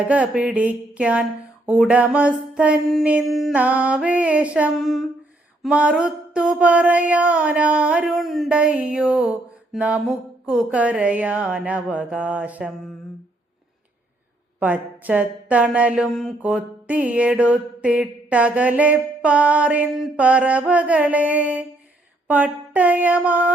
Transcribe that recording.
പിടിക്കാൻ ഉടമസ്ഥന്നിന്നാവേശം മറുത്തു പറയാനാരുണ്ടയ്യോ നമുക്കു കരയാനവകാശം. പച്ചത്തണലും കൊത്തിയെടുത്തിട്ടകലെപ്പാറിൻ പറവകളെ പട്ടയമാ.